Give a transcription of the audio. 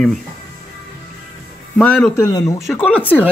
מה היה נותן לנו? שכל הציר.